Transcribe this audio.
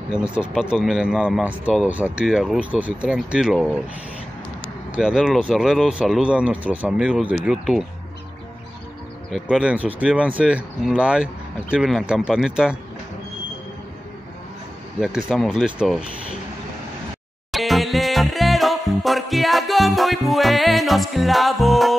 Y a nuestros patos, miren nada más, todos aquí a gustos y tranquilos. Criadero Los Herreros saluda a nuestros amigos de YouTube. Recuerden, suscríbanse, un like, activen la campanita. Y aquí estamos listos. El herrero, porque hago muy buenos clavos.